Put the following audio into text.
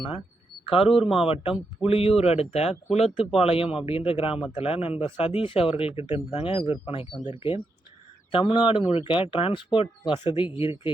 கரூர் மாவட்டம் புலியூர் அடுத்த குளத்துப்பாளையம் அப்படின்ற கிராமத்தில் நண்பர் சதீஷ் அவர்கள்கிட்ட இருந்து தாங்க விற்பனைக்கு வந்திருக்கு. தமிழ்நாடு முழுக்க டிரான்ஸ்போர்ட் வசதி இருக்குது.